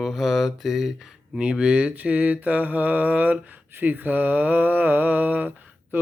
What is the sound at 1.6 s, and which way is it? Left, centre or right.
Mantra, right.